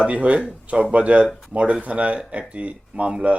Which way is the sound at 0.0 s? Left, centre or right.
Right.